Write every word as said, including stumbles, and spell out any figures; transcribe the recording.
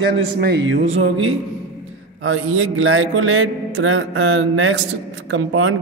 इसमें यूज़ होगी और ये glycolate next compound.